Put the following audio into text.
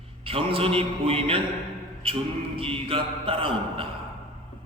겸손이 보이면 존귀가 따라온다.